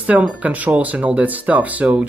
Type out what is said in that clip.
System controls and all that stuff. So